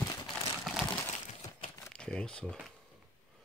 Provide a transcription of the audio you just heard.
Okay, so.